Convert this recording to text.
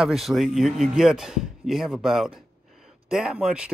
Obviously, you have about that much to